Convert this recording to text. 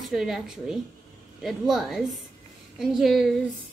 Asteroid actually. It was. And here's